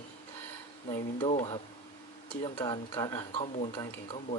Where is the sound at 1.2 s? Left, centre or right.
Centre.